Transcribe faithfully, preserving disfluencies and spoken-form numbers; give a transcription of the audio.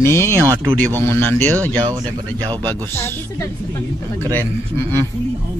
Ni waktu di bangunan dia jauh daripada jauh bagus. Keren. Mm-mm.